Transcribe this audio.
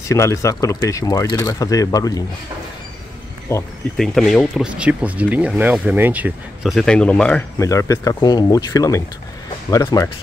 Sinalizar quando o peixe morde, ele vai fazer barulhinho. Ó, e tem também outros tipos de linha, né? Obviamente, se você está indo no mar, melhor pescar com multifilamento. Várias marcas.